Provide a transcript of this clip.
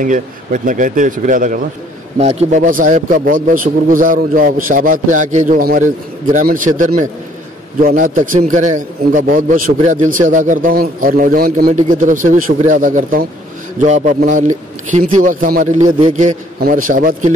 मैं इतना कहते हुए शुक्रिया अदा करता हूँ। मैं आकिब बाबा साहब का बहुत बहुत शुक्रगुजार हूँ, जो आप शाहबाद पे आके जो हमारे ग्रामीण क्षेत्र में जो अनाज तकसीम करें, उनका बहुत बहुत शुक्रिया दिल से अदा करता हूँ। और नौजवान कमेटी की तरफ से भी शुक्रिया अदा करता हूँ, जो आप अपना कीमती वक्त हमारे लिए दे के हमारे शाहबाद के लिए।